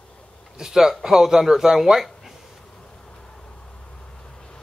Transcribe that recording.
Just so it holds under its own weight.